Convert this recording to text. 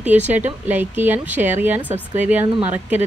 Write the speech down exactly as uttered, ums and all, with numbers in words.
തീർച്ചയായിട്ടും ലൈക്ക് ചെയ്യാനും ഷെയർ ചെയ്യാനും സബ്സ്ക്രൈബ് ചെയ്യാനൊന്നും മറക്കരുത്.